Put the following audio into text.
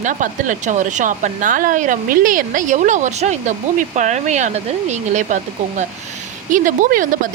10 லட்சம் வருஷம். அப்போ 4000 மில்லியன்னா எவ்வளோ வருஷம் இந்த பூமி பழமையானதுன்னு நீங்களே பார்த்துக்கோங்க. இந்த பூமி வந்து.